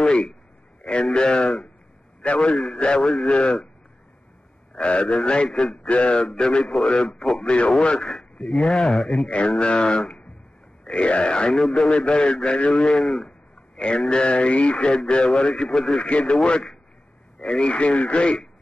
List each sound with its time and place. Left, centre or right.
0.0 s a man's voice: centre
4.7 s a man's voice: left; by 7.4 s centre
7.4 s a man's voice: left
8.0 s speech: centre
8.9 s speech: centre
9.5 s a man's voice: centre
16.1 s a man's voice: left
17.4 s a man's voice: centre